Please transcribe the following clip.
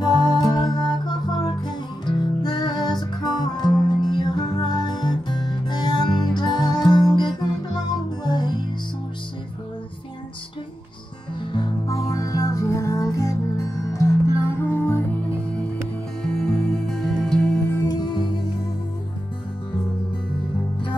Like a hurricane, there's a calm in your eye, and I'm getting blown away somewhere safe where the feeling stays. I wanna love you and I'm getting blown away.